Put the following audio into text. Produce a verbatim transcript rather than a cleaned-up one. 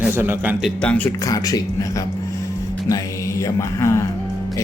ในส่วนของการติดตั้งชุด cartridge นะครับ ใน Yamaha.